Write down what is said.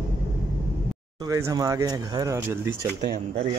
तो गाइस हम आ गए हैं घर और जल्दी चलते हैं अंदर।